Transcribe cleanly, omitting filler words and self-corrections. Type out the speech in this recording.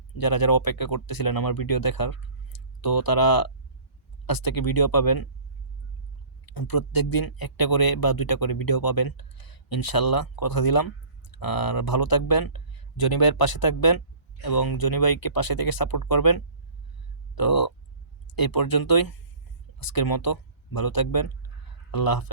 যারা যারা অপেক্ষা করতেছিলেন আমার ভিডিও দেখার, তো তারা আজ থেকে ভিডিও পাবেন। প্রত্যেক দিন একটা করে বা দুইটা করে ভিডিও পাবেন ইনশাল্লাহ, কথা দিলাম। আর ভালো থাকবেন, জনি ভাইয়ের পাশে থাকবেন এবং জনি ভাইকে পাশে থেকে সাপোর্ট করবেন। তো এই পর্যন্তই আজকের মতো, ভালো থাকবেন, আল্লাহ হাফেজ।